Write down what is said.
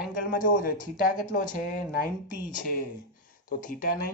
એંગલમાં જોવો જોઈએ, થીટા કેટલો છે? 90 છે. તો થીટા.